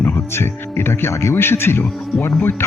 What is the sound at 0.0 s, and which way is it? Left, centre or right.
Speech, left.